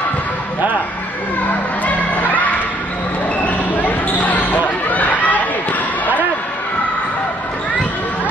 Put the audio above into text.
Ya. Oh. Kanan.